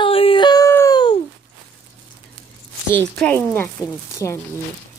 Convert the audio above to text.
You! Yeah, he's probably not gonna come here.